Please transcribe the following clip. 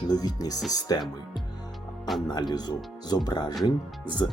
Новітні системи аналізу зображень з